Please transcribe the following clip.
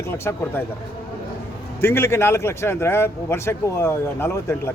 ಲಕ್ಷ ಕೊಡ್ತಾ ಇದ್ದಾರೆ. ತಿಂಗಳಿಗೆ 4 ಲಕ್ಷ ಅಂದರೆ ವರ್ಷಕ್ಕೂ 48 ಲಕ್ಷ.